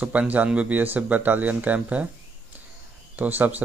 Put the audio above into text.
195 BSF battalion camp है। तो सबसे।